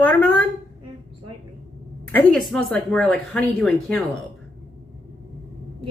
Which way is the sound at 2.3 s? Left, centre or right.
Centre.